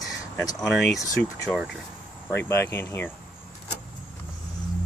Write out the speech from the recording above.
That's underneath the supercharger, right back in here.